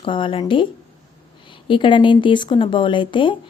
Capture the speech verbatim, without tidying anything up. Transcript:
కావాలండి. ఇక్కడ నేను తీసుకున్న బౌల్ అయితే.